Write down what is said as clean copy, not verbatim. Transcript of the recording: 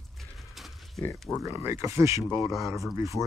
Yeah, we're gonna make a fishing boat out of her before